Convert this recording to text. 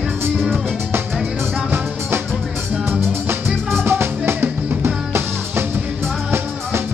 Pegue nunca mais vou comentar. E pra você ficar.